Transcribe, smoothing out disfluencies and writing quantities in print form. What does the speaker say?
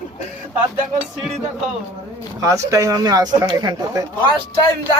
আর দেখো সিঁড়ি দেখো। ফার্স্ট টাইম আমি আসলাম এখানটাতে। First time.